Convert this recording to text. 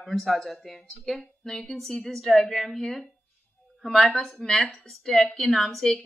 आ जाते हैं, ठीक है। Now you can see this diagram here. हमारे पास मैथ स्टैट के नाम से एक